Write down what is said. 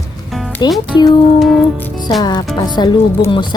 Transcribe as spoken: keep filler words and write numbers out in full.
Thank you sa pasalubong mo sa